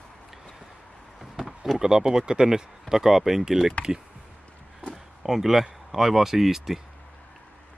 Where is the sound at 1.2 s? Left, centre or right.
Centre.